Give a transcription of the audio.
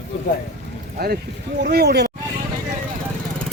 अरे, पोरं एवढे.